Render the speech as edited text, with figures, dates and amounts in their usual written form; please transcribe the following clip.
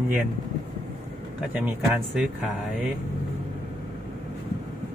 เย็นๆก็จะมีการซื้อขาย